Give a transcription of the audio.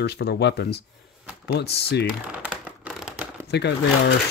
For their weapons. But let's see. I think they are